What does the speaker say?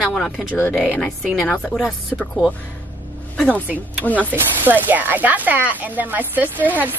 I went on Pinterest the other day and I seen it and I was like, oh, that's super cool. We're gonna see. We're gonna see. But yeah, I got that, and then my sister had